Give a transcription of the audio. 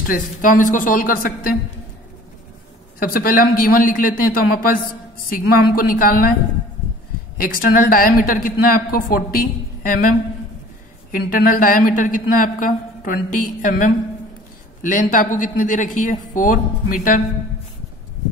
Stress. तो हम इसको सोल्व कर सकते हैं। सबसे पहले हम गिवन लिख लेते हैं। तो हमारे पास सिग्मा हमको निकालना है। एक्सटर्नल डायमीटर कितना है आपको 40 mm, इंटरनल डायमीटर कितना है आपका 20 mm, लेंथ आपको कितनी दे रखी है 4 मीटर।